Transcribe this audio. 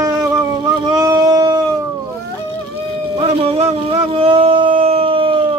¡Vamos, vamos! ¡Vamos, vamos, vamos!